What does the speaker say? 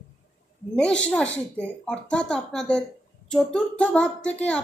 মেষ রাশিতে, অর্থাৎ আপনাদের চতুর্থ ভাব থেকে।